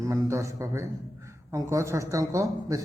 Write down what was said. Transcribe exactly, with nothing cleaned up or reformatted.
মানে দশ পাবে। অঙ্ক ষষ্ঠ অঙ্ক বেশি।